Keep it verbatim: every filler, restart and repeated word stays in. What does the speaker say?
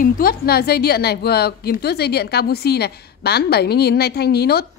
Kìm tuốt là dây điện này, vừa kìm tuốt dây điện Kabushi này, bán bảy mươi nghìn, nay thanh lý nốt.